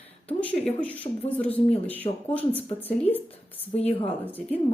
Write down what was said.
Тому що я хочу, щоб ви зрозуміли, що кожен спеціаліст в своїй галузі, він